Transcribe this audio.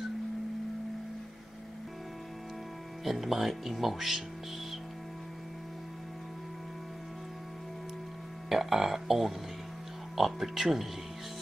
And my emotions. There are only opportunities.